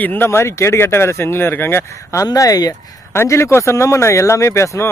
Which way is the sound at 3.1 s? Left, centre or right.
Left.